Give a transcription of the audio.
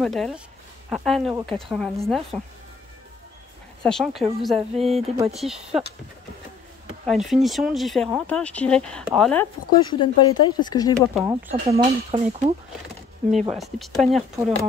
Modèle à 1,99 €. Sachant que vous avez des motifs, une finition différente, hein, je dirais. Alors là, pourquoi je vous donne pas les tailles? Parce que je les vois pas, hein, tout simplement, du premier coup. Mais voilà, c'est des petites panières pour le